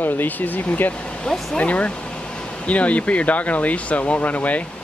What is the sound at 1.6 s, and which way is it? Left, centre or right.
Speech, left.